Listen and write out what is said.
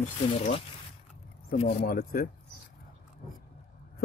مستمرة الثمار مالتها.